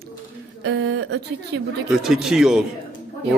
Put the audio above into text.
Öteki buradaki Öteki yol.